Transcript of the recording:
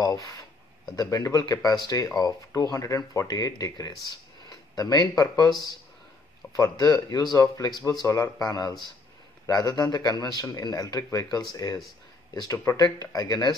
Of the bendable capacity of 248 degrees. The main purpose for the use of flexible solar panels rather than the conventional in electric vehicles is to protect against